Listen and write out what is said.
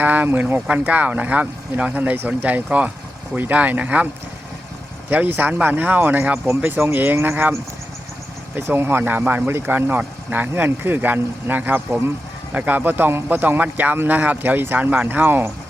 16,900นะครับพี่น้องท่านใดสนใจก็คุยได้นะครับ แถวอีสานบ้านเฮ้านะครับ ผมไปส่งเองนะครับ ไปส่งหอดหนาบ้านบริการหอดหนาเฮือนคือกันนะครับ ผมแล้วก็บ่ต้องมัดจำนะครับ แถวอีสานบ้านเฮ้า